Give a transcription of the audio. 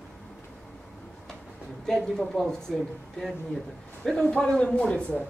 Опять не попал в цель, опять не это. Поэтому Павел и молится.